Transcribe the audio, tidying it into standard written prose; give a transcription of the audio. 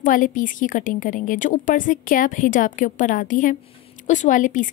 वाले पीस की कटिंग करेंगे, जो ऊपर से कैप हिजाब के ऊपर आती है उस वाले पीस।